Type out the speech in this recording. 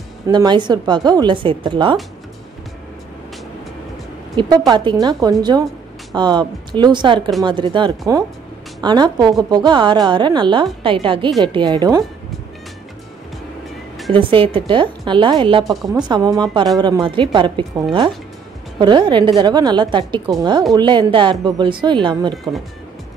இந்த மைசூர் பாகை உள்ளே சேர்த்துடலாம். இப்போ பார்த்திங்கன்னா கொஞ்சம் லூஸாக இருக்கிற மாதிரி தான் இருக்கும். ஆனால் போக போக ஆற ஆற நல்லா டைட்டாகி கெட்டியாயிடும். இதை சேர்த்துட்டு நல்லா எல்லா பக்கமும் சமமாக பரவுற மாதிரி பரப்பிக்கோங்க. ஒரு 2 தடவை நல்லா தட்டிக்கோங்க. உள்ளே எந்த ஏர் பபுள்ஸும் இல்லாமல் இருக்கணும்.